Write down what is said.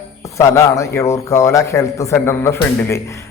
സ്ഥലമാണ് എളൂർക്കവല ഹെൽത്ത് സെൻറ്ററിന്റെ ഫ്രണ്ടിൽ.